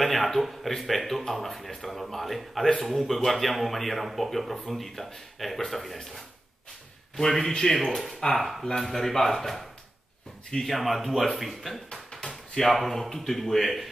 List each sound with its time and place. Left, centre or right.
0.0 s speech: centre
7.4 s speech: centre
8.4 s speech: centre
11.9 s a sound: left
12.6 s speech: centre